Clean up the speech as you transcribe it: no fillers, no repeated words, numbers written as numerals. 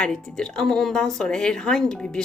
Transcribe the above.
İşaretidir. Ama ondan sonra herhangi bir